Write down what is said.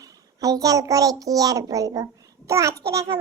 হালচাল করে কি আর বলবো। তো আজকে দেখাবো।